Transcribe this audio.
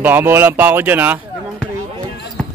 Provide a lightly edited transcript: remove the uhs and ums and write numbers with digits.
Baka mawalan pa ako dyan ha. 5 3 points.